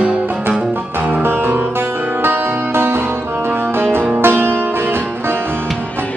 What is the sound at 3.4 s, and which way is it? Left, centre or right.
Music, right.